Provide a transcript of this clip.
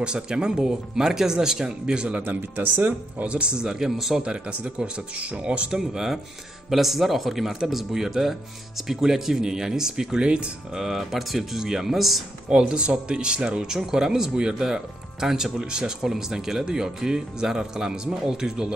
Ko'rsatganman. Bu markazlashgan birjalardan bittasi. Hozir sizlarga misol tariqasida ko'rsatish uchun ochdim va bilasizlar, oxirgi marta biz bu yerda спекулятивный, ya'ni speculate portfel tuzganmiz. Oldi sotdi ishlari uchun ko'ramiz, bu yerda qancha pul ishlash qo'limizdan keladi yoki zarar qilamizmi. 600 dollar.